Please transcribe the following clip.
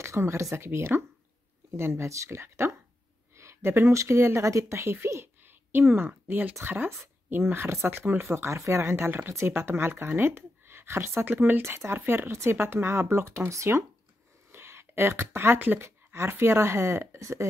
لكم غرزه كبيرة. إذا بهذا الشكل هكذا. دابا المشكل اللي غادي طيحي فيه اما ديال التخراس، اما خرصات لك من الفوق عرفي راه عندها الارتباط مع ال canette، خرصات لك من التحت عرفي الارتباط مع bloc tension، قطعات لك عرفي راه.